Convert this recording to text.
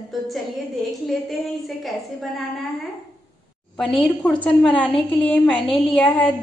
तो चलिए देख लेते हैं इसे कैसे बनाना है। पनीर खुरचन बनाने के लिए मैंने लिया है।